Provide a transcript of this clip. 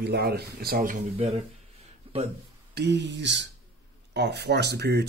Be louder. It's always going to be better. But these are far superior.